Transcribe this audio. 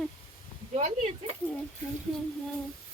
জল দিয়েছে।